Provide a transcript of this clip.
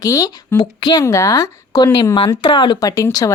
ముఖ్యంగా కొన్ని మంత్రాలు.